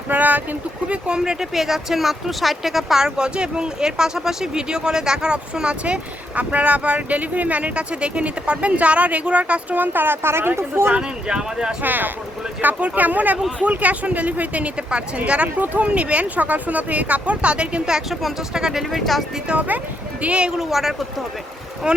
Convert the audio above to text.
আপনারা কিন্তু খুবই কম রেটে পেয়ে যাচ্ছেন, মাত্র 60 টাকা পার গজে। এবং এর পাশাপাশি ভিডিও কলে দেখার অপশন আছে, আপনারা আবার ডেলিভারি ম্যানের কাছে দেখে নিতে পারবেন। যারা রেগুলার কাস্টমার তারা কিন্তু ফুল জানেন যে আমাদের আসলে কাপড়গুলো কাপড় কেমন এবং full cash on ডেলিভারিতে নিতে পারছেন। যারা প্রথম নেবেন সকাল সন্ধ্যা থেকে কাপড়, তাদের কিন্তু 150 টাকা ডেলিভারি চার্জ দিতে হবে, দিয়ে এগুলো অর্ডার করতে হবে।